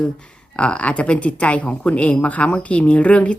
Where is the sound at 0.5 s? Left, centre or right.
Left.